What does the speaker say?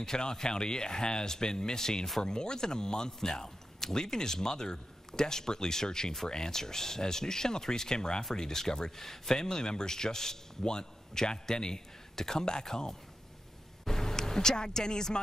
Kanawha County has been missing for more than a month now, leaving his mother desperately searching for answers. As News Channel 3's Kim Rafferty discovered, family members just want Jack Denney to come back home. Jack Denney's mother.